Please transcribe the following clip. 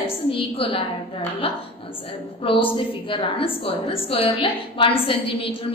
Equal ആയിട്ടുള്ള closed figure ആണ് square. സ്ക്വയറിൽ 1 സെന്റിമീറ്ററും.